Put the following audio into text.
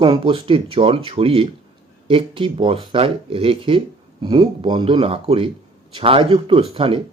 কম্পোস্টের জল ছড়িয়ে একটি বস্তায় রেখে মুখ বন্ধ না করে ছায়াযুক্ত স্থানে।